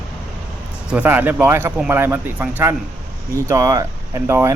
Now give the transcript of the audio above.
สวยสะอาดเรียบร้อยครับพวงมาลัย multifunction มีจอ Android.